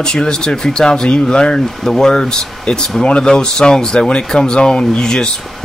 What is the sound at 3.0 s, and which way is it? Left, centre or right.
Speech, left.